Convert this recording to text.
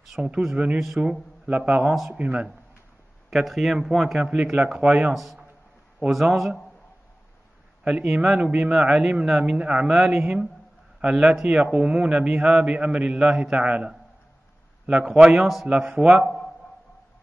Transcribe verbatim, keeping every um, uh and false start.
Sont tous venus sous l'apparence humaine. Quatrième point qu'implique la croyance aux anges, الإيمان بما علمنا من أعمالهم التي يقومون بها بأمر الله تعالى. La croyance, la foi.